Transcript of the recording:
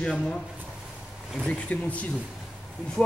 À moi exécuter mon ciseau. Une fois